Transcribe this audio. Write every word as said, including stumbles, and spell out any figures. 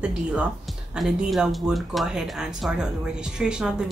The dealer, and the dealer would go ahead and sort out the registration of the